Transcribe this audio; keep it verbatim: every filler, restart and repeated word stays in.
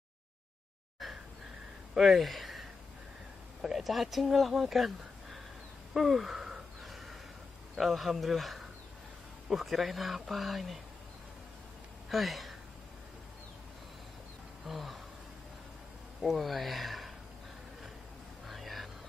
Wih, pakai cacing malah makan. Uh, alhamdulillah. Uh, kirain apa ini? Hai. Oh. Wah, ya. Lumayan.